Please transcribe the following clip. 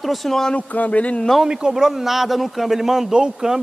Patrocinou lá no câmbio, ele não me cobrou nada no câmbio, ele mandou o câmbio.